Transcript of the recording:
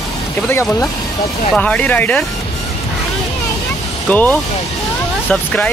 क्या पता क्या बोलना, पहाड़ी राइडर को सब्सक्राइब।